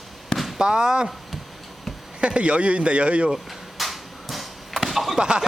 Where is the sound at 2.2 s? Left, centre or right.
Right.